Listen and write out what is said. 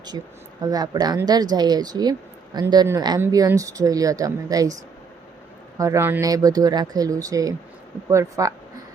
હવે આપણે અંદર જઈએ છીએ. અંદરનું એમ્બિયન્સ જોઈ લો તમે ગાઈસ. હરણ ને એ બધું રાખેલું છે ઉપર.